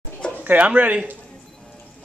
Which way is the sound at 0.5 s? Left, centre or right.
Right.